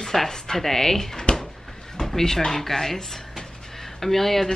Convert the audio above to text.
Recess today. Let me show you guys. Amelia,